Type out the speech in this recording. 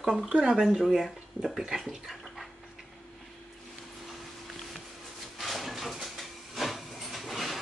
Która wędruje do piekarnika.